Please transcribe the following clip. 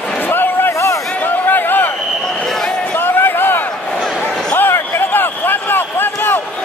Slow right hard. Slow right hard. Slow right hard. Hard. Get him out. Flatten him out. Flatten him out.